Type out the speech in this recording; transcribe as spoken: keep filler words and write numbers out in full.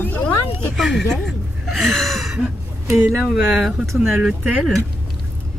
Et là, on va retourner à l'hôtel.